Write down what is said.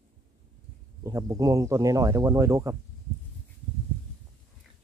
นี่ครับ บักม่วงต้นน้อยๆ แต่ว่าหน่วยดกครับ